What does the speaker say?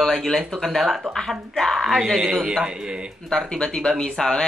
Lagi live tuh kendala tuh ada aja gitu, ntar tiba-tiba misalnya.